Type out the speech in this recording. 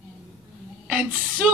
And